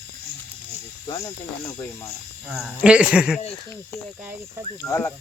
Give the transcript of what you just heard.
તો ને તમે અનુભવી માણસ. સિંગ સિવાય કાંઈ ખાધું જ.